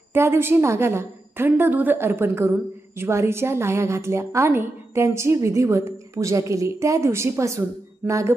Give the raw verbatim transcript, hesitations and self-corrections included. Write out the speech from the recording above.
त्या दिवशी नागाला थंड दूध अर्पण करून ज्वारीच्या लाह्या घातल्या आणि त्यांची विधिवत पूजा केली. त्या दिवशीपासून नाग.